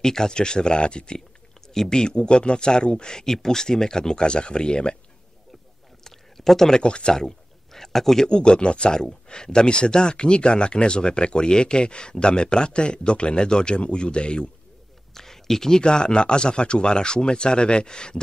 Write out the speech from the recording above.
I kad ćeš se vratiti. I bi ugodno caru i pusti me kad mu kazah vrijeme. Potom rekoh caru: ako je ugodno caru, da mi se da knjiga na knezove preko rijeke, da me prate dokle ne dođem u Judeju. I knjiga na Azafa čuvara šume careve,